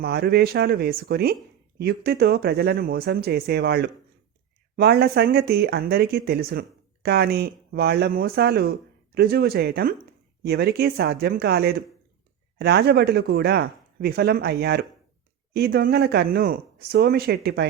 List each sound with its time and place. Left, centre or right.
0.0 s speech: right